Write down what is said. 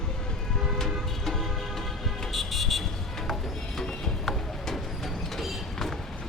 (no speech)